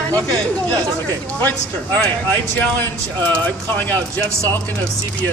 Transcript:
Okay, yes. Okay. White's turn. All right, I challenge, I'm calling out Jeff Salkin of CBS.